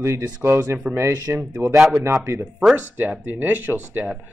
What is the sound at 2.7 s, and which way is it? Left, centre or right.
Speech, right.